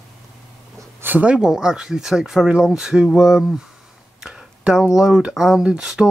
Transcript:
So they won't actually take very long to download and install.